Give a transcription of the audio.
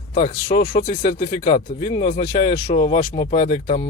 Так, що цей сертифікат? Він означає, що ваш мопедик там.